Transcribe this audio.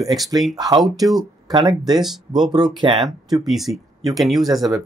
Explain how to connect this GoPro cam to PC. You can use as a webcam.